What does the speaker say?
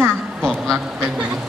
บอกรักเป็นไหม